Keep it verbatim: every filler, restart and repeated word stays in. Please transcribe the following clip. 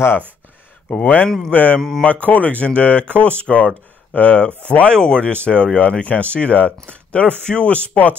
Half. When uh, my colleagues in the Coast Guard uh, fly over this area, and you can see that there are few spots.